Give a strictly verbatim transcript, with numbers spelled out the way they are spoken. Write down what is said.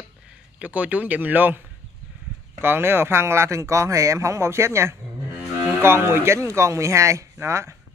Cho cô chú anh chị mình luôn. Còn nếu mà phân la từng con thì em không bao ship nha. Con mười chín, con mười hai đó.